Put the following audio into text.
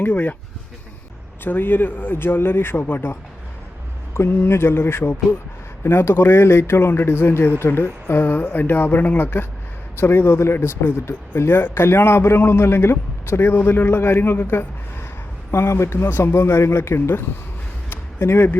Thank you ഭയ്യ. ചെറിയൊരു jewellery ഷോപ്പാട്ടോ, കുഞ്ഞു jewellery shop. ഇതിനകത്ത് കുറേ ലൈറ്റുകളുണ്ട്, ഡിസൈൻ ചെയ്തിട്ടുണ്ട്. അതിന്റെ ആഭരണങ്ങളൊക്കെ ചെറിയ തോതിൽ ഡിസ്പ്ലേ ചെയ്തിട്ട്, വലിയ കല്യാണ ആഭരണങ്ങളൊന്നും അല്ലെങ്കിലും ചെറിയ തോതിലുള്ള കാര്യങ്ങൾക്കൊക്കെ വാങ്ങാൻ പറ്റുന്ന സംഭവം കാര്യങ്ങളൊക്കെ ഉണ്ട്. എനിവേ.